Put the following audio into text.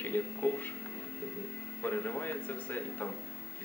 Як ковш перериває це все, і там.